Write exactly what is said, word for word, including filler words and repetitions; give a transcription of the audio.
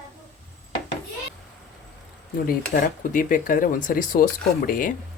ನೋಡಿ, ಈ ಥರ ಕುದಿಬೇಕಾದ್ರೆ ಒಂದ್ಸರಿ ಸೋಸ್ಕೊಂಬಿಡಿ.